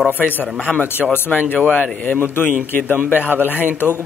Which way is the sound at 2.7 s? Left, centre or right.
Left.